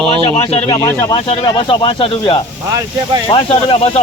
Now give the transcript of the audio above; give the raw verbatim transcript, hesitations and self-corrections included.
પાંચસો પાંચસો રૂપિયા, પાંચસો પાંચસો રૂપિયા, બસો પાંસઠ રૂપિયા, પાંચસો રૂપિયા, બસો.